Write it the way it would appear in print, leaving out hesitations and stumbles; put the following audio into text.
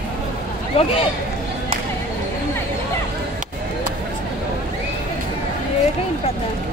Yogi.